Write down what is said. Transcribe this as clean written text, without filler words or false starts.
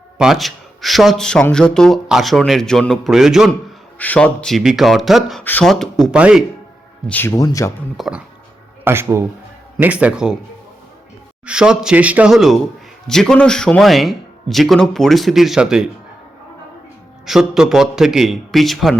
5, সৎ সংযত আচরণের জন্য প্রয়োজন সৎ জীবিকা, অর্থাৎ সৎ উপায়ে জীবনযাপন করা। আসবো নেক্সট, দেখো, সৎ চেষ্টা হলো যে কোনো সময়ে যে কোনো পরিস্থিতির সাথে সত্য পথ থেকে পিছপা।